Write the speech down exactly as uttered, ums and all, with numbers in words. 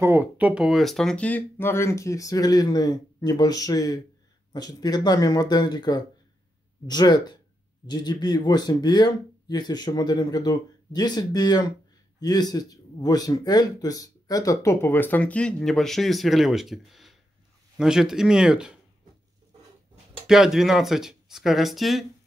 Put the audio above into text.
Про топовые станки на рынке, сверлильные, небольшие. Значит, перед нами моделька Jet G D B восемь B M. Есть еще в модельном ряду десять B M, есть восемь L. То есть это топовые станки, небольшие сверлилочки. Значит, имеют пять-двенадцать скоростей.